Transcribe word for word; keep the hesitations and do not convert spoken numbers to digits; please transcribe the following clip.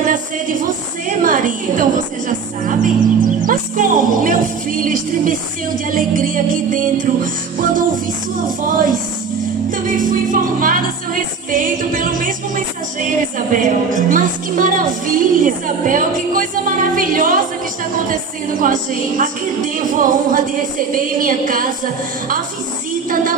Nascer de você, Maria. Então você já sabe? Mas como? Meu filho estremeceu de alegria aqui dentro quando ouvi sua voz. Também fui informada a seu respeito pelo mesmo mensageiro, Isabel. Mas que maravilha! Isabel, que coisa maravilhosa que está acontecendo com a gente. A que devo a honra de receber em minha casa a visita da